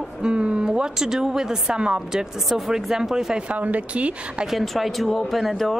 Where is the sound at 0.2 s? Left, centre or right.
Right.